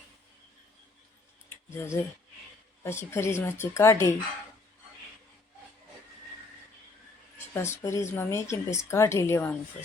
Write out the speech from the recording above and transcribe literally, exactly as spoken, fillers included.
જો જો પછી ફ્રીજમાંથી કાઢી, પાછું ફ્રીજમાં મેકીને પછી કાઢી લેવાનું. પછી.